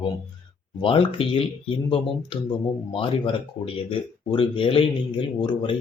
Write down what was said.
வாழ்க்கையில் இன்பமும் துன்பமும் மாறி வரக்கூடியது. ஒருவேளை நீங்கள் ஒருவரை.